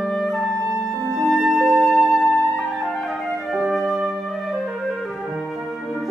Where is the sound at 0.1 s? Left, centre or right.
Centre.